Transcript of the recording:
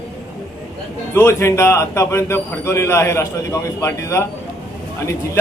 जो झेंडा आत्तापर्यंत फडकवलेला आहे राष्ट्रवादी काँग्रेस पार्टीचा आणि जिल्हा.